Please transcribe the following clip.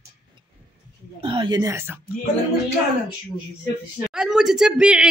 يا ناعسه. المتتبعين.